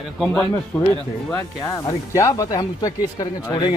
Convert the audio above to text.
कंबल में सोए थे। हुआ क्या? अरे क्या बताए, हम उस पर केस करेंगे, छोड़ेंगे।